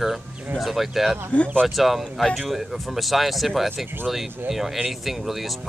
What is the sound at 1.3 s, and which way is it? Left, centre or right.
Speech, left.